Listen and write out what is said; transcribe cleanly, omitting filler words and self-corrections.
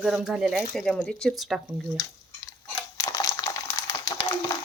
गरम झालेला आहे, त्याच्यामध्ये चिप्स टाकून घेऊया.